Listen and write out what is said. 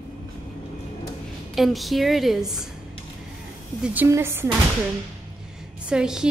And here it is, the gymnast snack room. So here.